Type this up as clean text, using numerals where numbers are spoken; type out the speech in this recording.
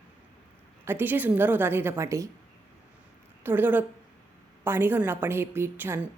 अतिशय सुंदर होतात हे धपाटे. थोडं थोडं पाणी घालून आपण हे पीठ छान.